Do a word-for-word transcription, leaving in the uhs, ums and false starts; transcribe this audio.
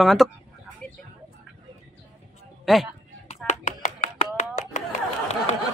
Ngantuk. Eh.